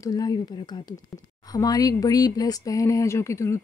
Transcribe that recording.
वबरकातुहू। हमारी एक बड़ी ब्लेस्ड बहन है जो कि दुरूद।